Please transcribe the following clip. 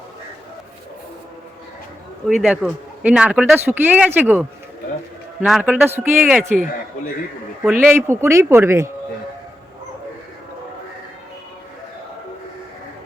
ওই দেখো, এই নারকলটা শুকিয়ে গেছে গো, নারকলটা শুকিয়ে গেছে, পড়লে এই পুকুরেই পড়বে।